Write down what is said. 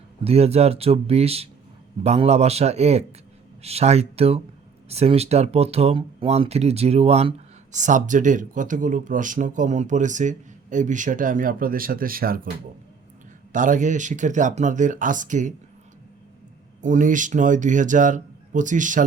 2024 বাংলা ভাষা 1 সাহিত্য সেমিস্টার প্রথম 1301 সাবজেক্টের কতগুলো প্রশ্ন কমন পড়েছে, এই বিষয়টা আমি আপনাদের সাথে শেয়ার করব। তার আগে শিক্ষার্থী, আপনাদের আজকে 19/9/2025 সালে।